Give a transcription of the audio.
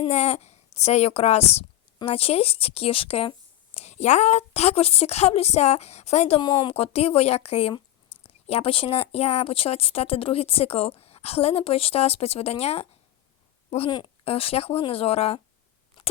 Цей окрас на честь кішки. Я також цікавлюся фендомом "Коти вояки". Я почала читати другий цикл, але не прочитала спецвидання "Шлях Вогнезора".